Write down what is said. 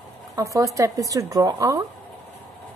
Our first step is to draw a